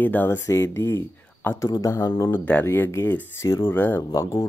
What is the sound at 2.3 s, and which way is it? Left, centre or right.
Speech, left.